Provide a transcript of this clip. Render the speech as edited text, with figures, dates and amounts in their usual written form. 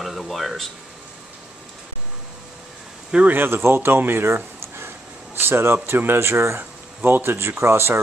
Of the wires. Here we have the voltohmmeter set up to measure voltage across our